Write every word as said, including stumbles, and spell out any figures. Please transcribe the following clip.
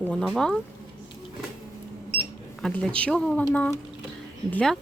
Силіконова. А для чого вона? Для